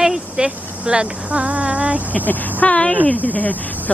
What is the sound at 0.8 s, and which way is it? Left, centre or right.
Speech, right.